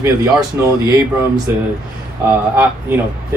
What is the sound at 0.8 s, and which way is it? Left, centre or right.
Speech, centre.